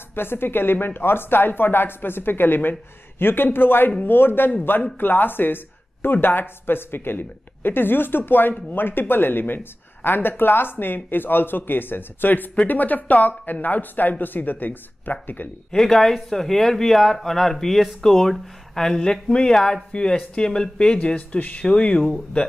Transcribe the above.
Specific element or style for that specific element. You can provide more than one classes to that specific element. It is used to point multiple elements, and the class name is also case sensitive. So it's pretty much of talk, and now it's time to see the things practically. Hey guys, so here we are on our VS Code, and let me add few HTML pages to show you the